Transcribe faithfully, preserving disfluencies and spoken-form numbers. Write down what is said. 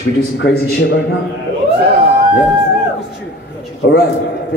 Should we do some crazy shit right now? Yeah? All right.